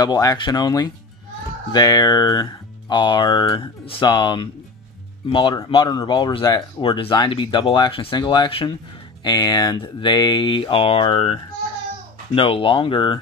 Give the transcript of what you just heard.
Double action only. There are some modern revolvers that were designed to be double action, single action, and they are no longer.